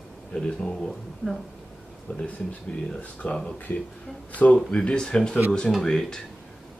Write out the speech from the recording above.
Yeah, there's no wart. No. But there seems to be a scar. Okay. Yeah. So with this hamster losing weight,